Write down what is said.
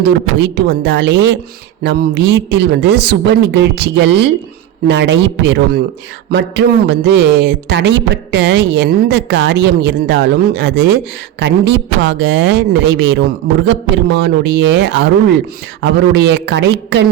போயிட்டு வந்தாலே நம் வீட்டில் சுப நிகழ்ச்சிகள் நடைபெறும். மற்றும் தடைப்பட்ட எந்த காரியம் இருந்தாலும் அது கண்டிப்பாக நிறைவேறும். முருகப்பெருமானுடைய அருள், அவருடைய கடைக்கண்.